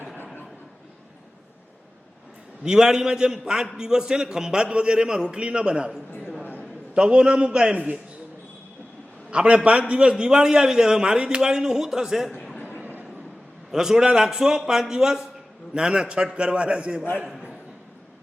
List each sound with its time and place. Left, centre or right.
2.6 s a man's voice: centre
9.3 s a man's voice: centre
12.8 s train: right
13.7 s a man's voice: centre